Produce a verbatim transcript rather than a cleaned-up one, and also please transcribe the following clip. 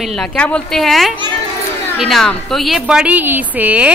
मिलना। क्या बोलते हैं? इनाम। तो ये बड़ी ई से।